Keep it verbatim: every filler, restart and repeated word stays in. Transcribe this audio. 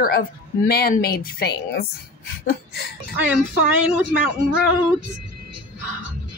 Of man-made things. I am fine with mountain roads.